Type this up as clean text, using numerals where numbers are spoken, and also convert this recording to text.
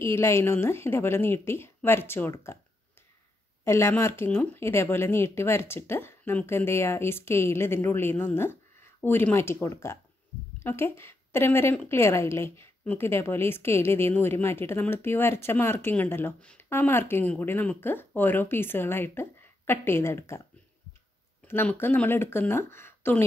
ഈ ലൈനൊന്ന് ഇതേപോലെ നീട്ടി വരച്ചു കൊടുക്കാം. എല്ലാ മാർക്കിങ്ങും ഇതേപോലെ നീട്ടി വരച്ചിട്ട് നമുക്ക് എന്ത് ചെയ്യുക, ഈ സ്കെയിൽ ഇതിന്റെ ഉള്ളിൽ നിന്നൊന്ന് ഊരി മാറ്റി കൊടുക്കുക. ഓക്കെ, ഇത്രയും വരെ ക്ലിയർ ആയില്ലേ? നമുക്ക് ഇതേപോലെ ഈ സ്കെയിൽ ഇതിൽ നിന്ന് ഊരി മാറ്റിയിട്ട് നമ്മളിപ്പോൾ ഈ വരച്ച മാർക്കിംഗ് ഉണ്ടല്ലോ, ആ മാർക്കിങ്ങും കൂടി നമുക്ക് ഓരോ പീസുകളായിട്ട് കട്ട് ചെയ്തെടുക്കാം. നമുക്ക് നമ്മളെടുക്കുന്ന തുണി.